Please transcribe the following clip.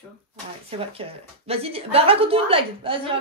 Ouais, c'est vrai que. Vas-y, bah raconte-nous une blague. Vas-y.